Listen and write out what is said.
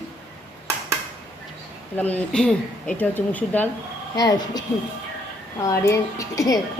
এটা হচ্ছে মুসুর ডাল। হ্যাঁ, আর।